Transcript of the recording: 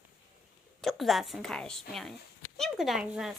Çok güzelsin kardeşim yani. Niye bu kadar güzelsin?